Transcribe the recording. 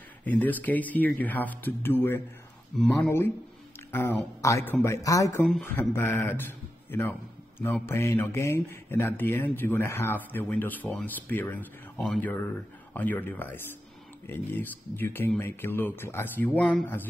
In this case here, you have to do it manually, icon by icon, but you know, no pain, no gain. And at the end, you're gonna have the Windows Phone experience on your device. And you can make it look as you want, as